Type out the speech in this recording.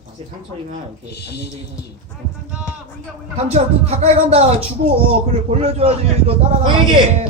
확실히 상철이나 이렇게 안정적인 사람이 있어서. 강철 또 가까이 간다. 주고 그래 벌려줘야지. 너 따라가면 안 돼.